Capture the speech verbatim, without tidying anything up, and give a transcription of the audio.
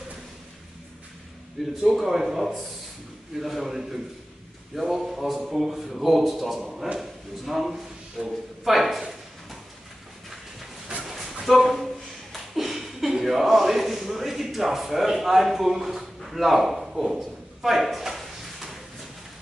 Wieder zurück auf den Platz, wieder kommen wir die Punkte. Jawohl, also Punkt für Rot das Mal. Ne? Auseinander und Fight! Stopp! Ja, richtig, richtig treffen. Ein Punkt blau und Fight!